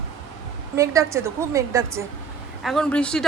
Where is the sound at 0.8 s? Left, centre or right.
Centre.